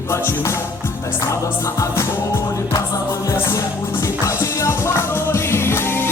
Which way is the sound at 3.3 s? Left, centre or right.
Left.